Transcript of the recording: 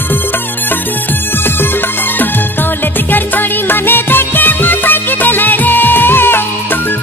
College कर छोड़ी मने देखे मसक देले रे।